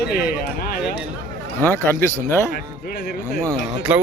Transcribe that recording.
కనిపిస్తుందా? అమ్మా, అట్లా.